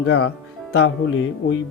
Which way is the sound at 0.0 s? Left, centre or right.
Left.